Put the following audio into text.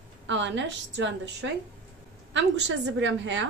ئەوانەش جوان دەشۆین. ئەم گوشە زبرەم هەیە.